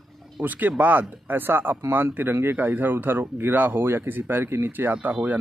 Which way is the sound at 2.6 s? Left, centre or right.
Right.